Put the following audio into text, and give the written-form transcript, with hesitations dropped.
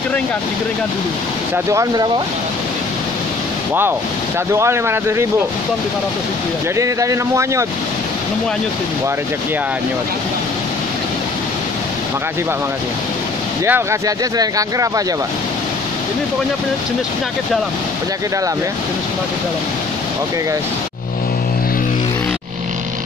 Dikeringkan dulu. Satu on berapa, Pak? Wow, satu on 500.000. Satu ton 500.000 ya. Jadi ini tadi nemu anyut. Nemu anyut ini. Wah, rezeki anyut. Makasih Pak, makasih. Dia kasih aja selain kanker apa aja Pak? Ini pokoknya jenis penyakit dalam. Penyakit dalam ya? Jenis penyakit dalam. Oke guys.